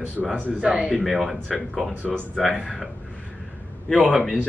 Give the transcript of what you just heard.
术，它事实上并没有很成功。说实在的，因为我很明显。